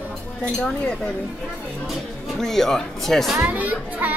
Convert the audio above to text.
Then don't eat it, baby. We are testing.